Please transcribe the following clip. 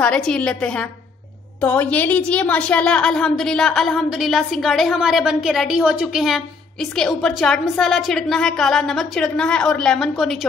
सारे चीर लेते हैं। तो ये लीजिए माशाल्लाह अल्हम्दुलिल्लाह अल्हम्दुलिल्लाह सिंगाड़े हमारे बन के रेडी हो चुके हैं। इसके ऊपर चाट मसाला छिड़कना है, काला नमक छिड़कना है और लेमन को निचोड़।